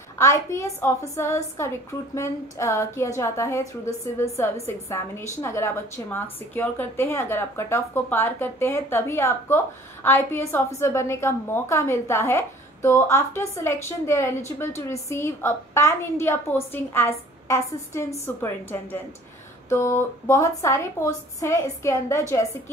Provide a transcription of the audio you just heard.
IPS officers का recruitment किया जाता है through the civil service examination. अगर आप अच्छे मार्क्स सिक्योर करते हैं, अगर आप कट ऑफ को पार करते हैं, तभी आपको आईपीएस ऑफिसर बनने का मौका मिलता है। तो after selection they are eligible to receive a pan India posting as assistant superintendent. तो बहुत सारे पोस्ट्स हैं इसके अंदर, जैसे कि